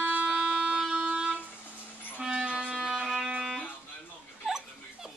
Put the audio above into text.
Stand upright. Trying to cross a river, now no longer be able to move forward.